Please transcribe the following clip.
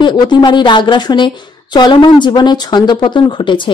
অতিমারির আগ্রাসনে চলমান জীবনের ছন্দপতন ঘটেছে।